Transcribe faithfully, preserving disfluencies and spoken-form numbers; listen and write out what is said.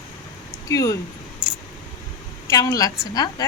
কি কেমন লাগছে না?